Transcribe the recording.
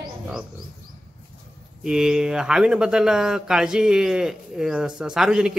Okay. ಈ ಹಾವಿನ ಬದಲ ಕಾಳಜಿ ಸಾರ್ವಜನಿಕ.